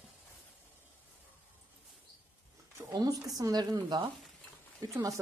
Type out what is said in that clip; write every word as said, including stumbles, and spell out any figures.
Şu omuz kısımlarını da ütü masası.